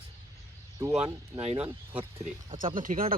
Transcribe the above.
219143। আচ্ছা, আপনার ঠিকানাটা?